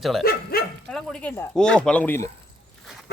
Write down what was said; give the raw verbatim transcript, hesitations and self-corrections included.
കളയാം. വെള്ളം കുടിക്കണ്ട. ഓ, വെള്ളം കുടിക്കില്ല.